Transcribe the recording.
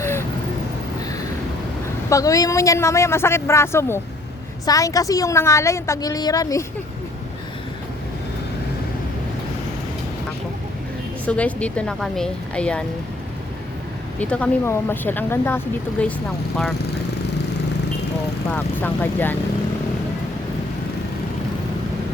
Pag uwi mo niyan mamaya, masakit braso mo. Sa akin kasi yung nangalay, yung tagiliran eh. Ako. So guys, dito na kami. Ayan. Dito kami mamamasyal. Ang ganda kasi dito guys ng park. Oh, park. Saan ka dyan?